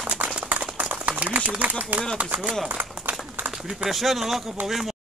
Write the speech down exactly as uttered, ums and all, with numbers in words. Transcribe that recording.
Če želi še kdo kaj povedati, seveda. Pri Prešernu lahko povemo.